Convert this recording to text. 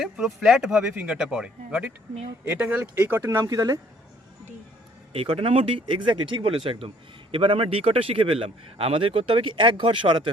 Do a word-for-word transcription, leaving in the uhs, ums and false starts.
পুরো ফ্ল্যাট ভাবে ফিঙ্গারটা পড়ে। Got it? এটা তাহলে এই কর্ডের নাম কি তাহলে? ডি। এই কর্ডের নামও ডি, এক্স্যাক্টলি, ঠিক বলেছো একদম। এবার আমরা ডি কর্ডটা শিখে ফেললাম। আমাদের করতে হবে কি, এক ঘর সরাতে।